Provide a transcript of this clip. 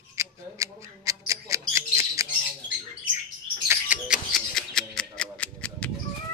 Oke, nomor macet pol, Mas, Citra Raya. Ya ning Karawaci ngetan.